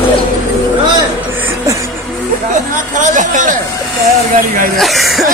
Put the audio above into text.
गाड़ी।